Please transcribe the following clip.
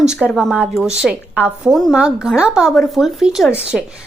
કરવામાં આવ્યો છે. આ ફોનમાં ઘણા પાવરફુલ ફીચર્સ છે.